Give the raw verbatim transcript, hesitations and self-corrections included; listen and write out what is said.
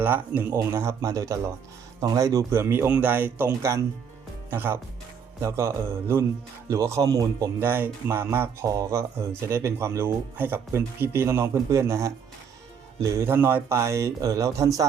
ละหนึ่งองค์นะครับ มาโดยตลอด ลองไล่ดูเผื่อมีองค์ใดตรงกัน นะครับ แล้วก็เออรุ่นหรือว่าข้อมูลผมได้มามากพอก็เออจะได้เป็นความรู้ให้กับเพื่อนพี่ๆน้องๆเพื่อนๆนะฮะ หรือถ้าน้อยไปเออแล้วท่านทราบ